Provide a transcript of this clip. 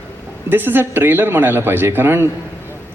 This is a trailer म्हणायला पाहिजे, कारण.